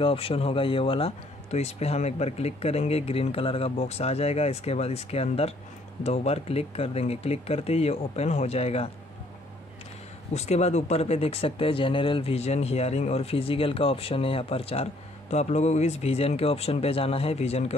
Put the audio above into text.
Option होगा ये वाला, तो इस पर हम एक बार क्लिक करेंगे, ग्रीन कलर का बॉक्स आ जाएगा। इसके बाद इसके अंदर दो बार क्लिक कर देंगे, क्लिक करते ही ये ओपन हो जाएगा। उसके बाद ऊपर पे देख सकते हैं general, vision, hearing और फिजिकल का ऑप्शन है यहाँ पर 4। तो आप लोगों को इस विजन के ऑप्शन पे जाना है। विजन के।